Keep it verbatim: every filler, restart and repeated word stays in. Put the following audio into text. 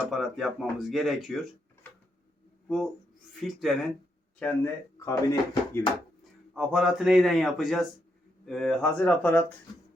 Aparat yapmamız gerekiyor. Bu filtrenin kendi kabini gibi. Aparatı neyden yapacağız? Ee, hazır aparat.